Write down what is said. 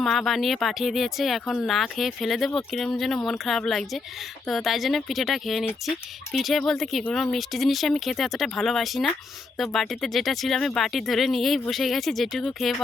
মা বানিয়ে পাঠিয়ে দিয়েছে, এখন না খেয়ে ফেলে দেবো, কিরম যেন মন খারাপ লাগছে। তো তাই জন্য পিঠেটা খেয়ে নিচ্ছি। পিঠে বলতে কি, কোনো মিষ্টি জিনিস আমি খেতে এতটা ভালোবাসি না। তো বাটিতে যেটা ছিল আমি বাটি ধরে নিয়েই বসে গেছি, যেটুকু খেয়ে।